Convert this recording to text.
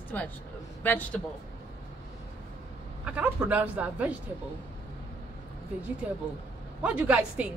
Too much. Vegetable. I cannot pronounce that. Vegetable. Vegetable. What do you guys think?